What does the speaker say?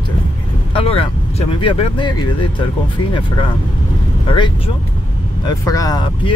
Terribile. Allora, siamo in via Berneri, vedete, al confine fra Reggio, fra